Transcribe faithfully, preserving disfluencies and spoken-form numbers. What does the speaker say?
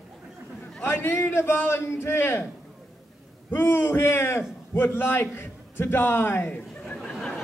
I need a volunteer. Who here would like to die?